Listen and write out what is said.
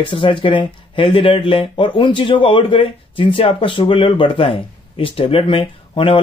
Exercise करें, healthy diet लें और उन चीजों को अवॉइड करें जिनसे आपका शुगर लेवल बढ़ता है। इस टेबलेट में होने वाला।